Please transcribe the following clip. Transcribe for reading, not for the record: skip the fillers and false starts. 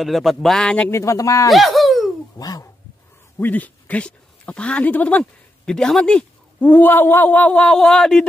Udah dapat banyak nih teman-teman. Wow. Widih, guys, apaan nih teman-teman? Gede amat nih. Wow, wow, wow, wow, wow.